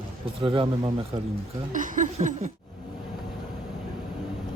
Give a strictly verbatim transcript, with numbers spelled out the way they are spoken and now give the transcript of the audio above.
Pozdrawiamy mamę Halinkę.